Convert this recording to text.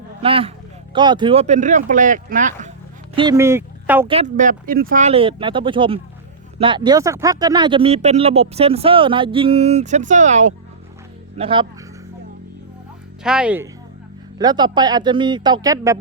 นะ ก็ถือว่าเป็นเรื่องแปลกนะ ที่มีเตาแก๊สแบบอินฟราเรดนะท่านผู้ชม นะ เดี๋ยวสักพักก็น่าจะมีเป็นระบบเซ็นเซอร์นะ ยิงเซ็นเซอร์เอา นะครับ ใช่ แล้วต่อไปอาจจะมีเตาแก๊สแบบ